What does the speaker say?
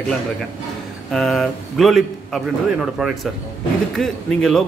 வைக்கலான்னு இருக்கேன். க்ளோலிப் அப்படின்றது என்னோடய ப்ராடக்ட் சார். இதுக்கு நீங்கள் லோகோ.